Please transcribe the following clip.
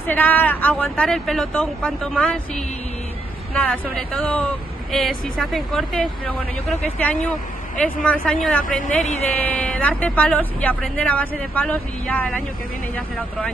Será aguantar el pelotón cuanto más y nada, sobre todo si se hacen cortes, pero bueno, yo creo que este año es más año de aprender y de darte palos y aprender a base de palos, y ya el año que viene ya será otro año.